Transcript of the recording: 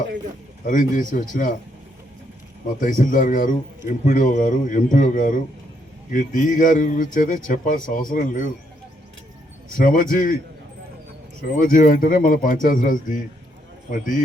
Arrange చేసి వచ్చిన మా తహసీల్దార్ గారు, ఎంపీడీఓ గారు, ఎంపీఓ గారు, ఈ డి గారి గురించి అయితే చెప్పాల్సిన అవసరం లేదు. శ్రమజీవి అంటేనే మన పంచాయతీరాజ్ డి. మా డి.